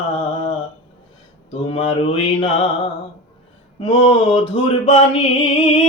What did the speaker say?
তোমার ওই না মধুর বাণী।